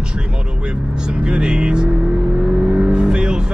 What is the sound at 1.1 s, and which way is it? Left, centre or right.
Speech, right.